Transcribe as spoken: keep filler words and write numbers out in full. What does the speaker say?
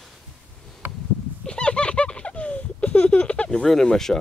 You're ruining my shot.